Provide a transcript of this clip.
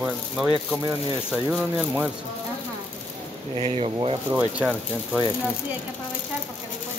Bueno, no había comido ni desayuno ni almuerzo. Ajá. Dije yo, voy a aprovechar que estoy aquí. No, sí, hay que aprovechar porque después.